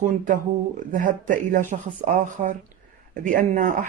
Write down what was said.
خنته، ذهبت إلى شخص آخر، بأن.